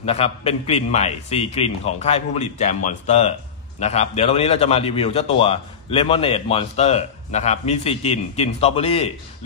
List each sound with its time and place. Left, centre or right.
0.0 s a man's voice: centre